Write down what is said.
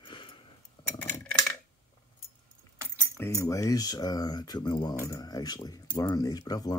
Anyways, it took me a while to actually learn these, but I've learned.